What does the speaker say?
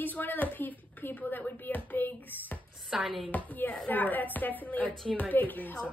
He's one of the people that would be a big signing. Yeah, that's definitely a team like the Green Sox.